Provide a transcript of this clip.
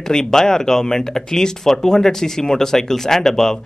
By our government, at least for 200cc motorcycles and above.